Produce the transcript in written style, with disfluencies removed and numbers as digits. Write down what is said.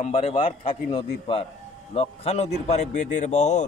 বারে বার থাকি নদীর পার, লক্ষা নদীর পারে বেদের বহর।